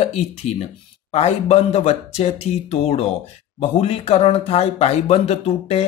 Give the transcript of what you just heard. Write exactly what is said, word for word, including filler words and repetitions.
Ethene. પાઈબંધ વચ્ચેથી તોડો, બહુલીકરણ થાય, પાઈબંધ તૂટે.